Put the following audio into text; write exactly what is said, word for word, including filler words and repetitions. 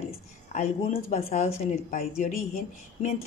Algunos basados en el país de origen, mientras.